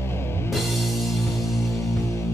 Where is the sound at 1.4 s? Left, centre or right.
Left.